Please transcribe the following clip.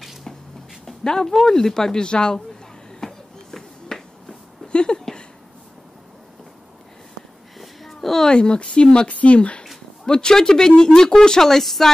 Довольный побежал. Ой, Максим, Максим. Вот что тебе не кушалось в садике?